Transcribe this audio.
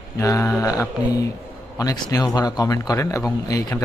আপনি অনেক স্নেহ ভরা কমেন্ট করেন এবং এইখানকার।